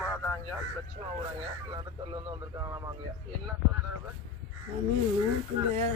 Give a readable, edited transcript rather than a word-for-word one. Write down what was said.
தாங்கய்யா, லட்சுமா ஊராங்க, நடுத்தர்லேருந்து வந்திருக்காங்களாமாங்கய்யா. என்ன தொந்தரவு? சாமி, மூக்கில்.